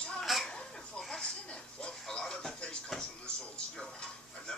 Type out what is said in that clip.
Wonderful. What's in it? Well, a lot of the taste comes from this old skillet. I've never.